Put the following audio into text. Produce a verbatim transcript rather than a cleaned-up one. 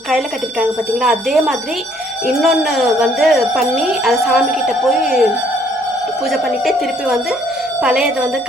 கையில் கட்டியிருக்காங்க பார்த்தீங்களா, அதே மாதிரி இன்னொன்று வந்து பண்ணி அதை சாமிக்கிட்ட போய் பூஜை பண்ணிவிட்டு திருப்பி வந்து பழையதை வந்து.